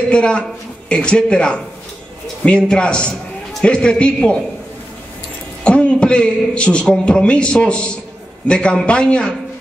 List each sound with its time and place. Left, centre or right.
0.1 s a man's voice: centre
5.6 s a man's voice: centre